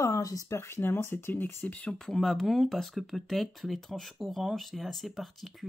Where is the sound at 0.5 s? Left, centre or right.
Left.